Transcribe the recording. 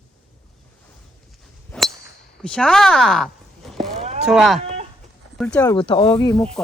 Good shot! 좋아. 둘째 홀부터 오비 묶고.